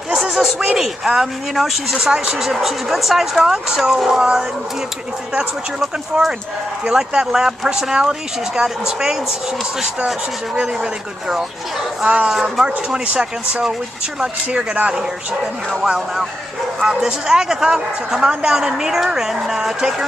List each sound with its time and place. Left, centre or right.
0.1 s a sound: centre
0.7 s speech: centre
5.8 s speech: centre
10.5 s speech: centre
12.0 s speech: right
12.3 s speech: centre
12.9 s speech: right
15.7 s speech: centre